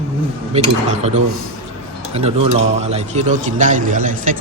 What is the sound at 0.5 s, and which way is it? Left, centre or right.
A man's voice, centre.